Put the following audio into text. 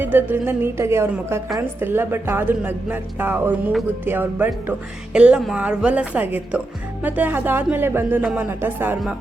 ಇದ್ದದ್ರಿಂದ ನೀಟಾಗಿ ಅವ್ರ ಮುಖ ಕಾಣಿಸ್ತಿಲ್ಲ. ಬಟ್ ಆದರೂ ನಗ್ನಗ್ತಾ ಅವ್ರ ಮೂಗುತಿ, ಅವ್ರ ಬಟ್ಟು ಎಲ್ಲ ಮಾರ್ವಲಸ್ ಆಗಿತ್ತು. ಮತ್ತು ಅದಾದಮೇಲೆ ಬಂದು ನಮ್ಮ ನಟ ಸಾರ್ವ.